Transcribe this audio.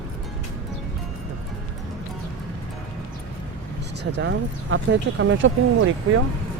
주차장 앞에 쭉 가면 쇼핑몰 있고요.